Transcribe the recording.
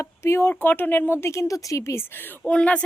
Pure কটনের মধ্যে কিন্তু থ্রি পিস, ওড়না।